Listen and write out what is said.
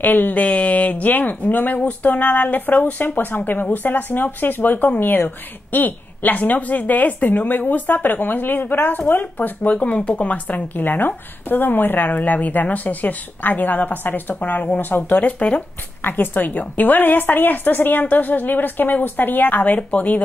El de Jen no me gustó nada, el de Frozen, pues aunque me guste la sinopsis voy con miedo. Y la sinopsis de este no me gusta, pero como es Liz Braswell, pues voy como un poco más tranquila, ¿no? Todo muy raro en la vida, no sé si os ha llegado a pasar esto con algunos autores, pero aquí estoy yo. Y bueno, ya estaría, estos serían todos los libros que me gustaría haber podido